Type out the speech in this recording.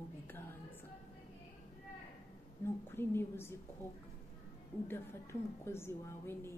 Biganza. Ni ukuri, niba uzi ko udafata umukozi wawe neza.